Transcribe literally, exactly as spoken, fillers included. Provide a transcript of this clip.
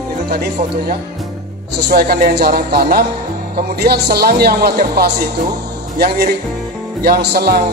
Itu tadi fotonya, sesuaikan dengan jarak tanam. Kemudian selang yang waterpass itu, yang irik, yang selang.